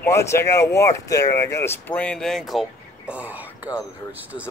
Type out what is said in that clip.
Much. I gotta walk there and I got a sprained ankle. Oh, God, it hurts. Does